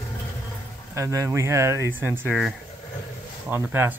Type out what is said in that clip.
And then we had a sensor on the passenger.